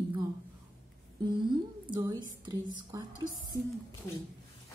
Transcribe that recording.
Ó. 1, 2, 3, 4, 5.